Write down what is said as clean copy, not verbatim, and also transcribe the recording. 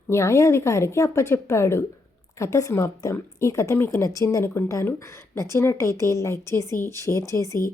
న్యాయాధికారికి అప్పచెప్పాడు. కథ సమాప్తం. ఈ కథ మీకు నచ్చిందనుకుంటాను. నచ్చినట్టయితే లైక్ చేసి, షేర్ చేసి.